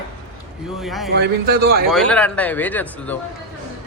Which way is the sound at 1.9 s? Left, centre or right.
Centre.